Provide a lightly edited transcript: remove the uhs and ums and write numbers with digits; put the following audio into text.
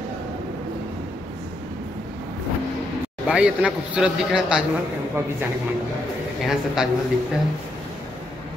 भाई इतना खूबसूरत दिख रहा है ताजमहल कि हमको अभी जाने का मन कर रहा है। यहाँ से ताजमहल दिखता है।